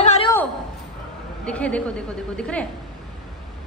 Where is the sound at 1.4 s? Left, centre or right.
Centre.